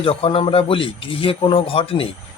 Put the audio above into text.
যখন আমরা বলি গৃহে কোনো ঘট নেই,